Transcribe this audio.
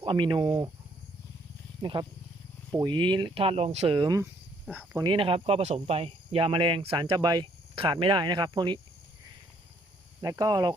อะมิโน นะครับ ปุ๋ยธาตุรองเสริม พวกนี้นะครับก็ผสมไปยาแมลงสารจับใบขาดไม่ได้นะครับ พวกนี้ แล้วก็เรา